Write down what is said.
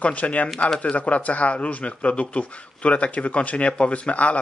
Wykończenie, ale to jest akurat cecha różnych produktów, które takie wykończenie powiedzmy ala.